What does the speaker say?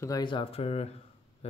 So guys, after